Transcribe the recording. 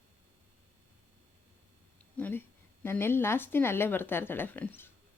ನೋಡಿ, ನಾನು ಎಲ್ಲಿ ಹಾಸ್ತೀನಿ ಅಲ್ಲೇ ಬರ್ತಾ ಇರ್ತಾಳೆ ಫ್ರೆಂಡ್ಸ್.